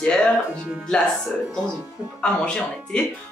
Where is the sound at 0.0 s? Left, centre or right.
Centre.